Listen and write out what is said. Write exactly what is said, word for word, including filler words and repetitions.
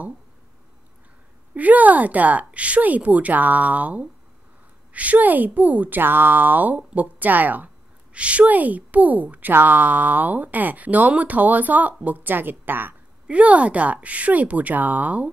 热得睡不着，睡不着 못 자요. 睡不着. 예, 너무 더워서 못 자겠다. 热得睡不着。